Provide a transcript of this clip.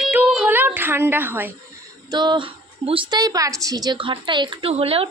একটু হলেও ঠান্ডা হয়। তো বুঝতেই পারছি যে ঘরটা একটু হলেও।